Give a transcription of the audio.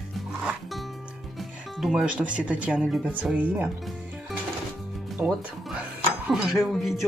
Думаю, что все Татьяны любят свое имя. Вот, уже увидел.